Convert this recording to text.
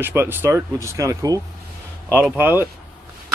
Push button start, which is kind of cool. Autopilot.